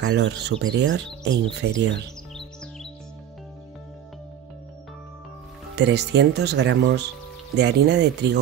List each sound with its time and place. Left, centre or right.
0.0 s speech: right
2.3 s music: centre
5.8 s speech: right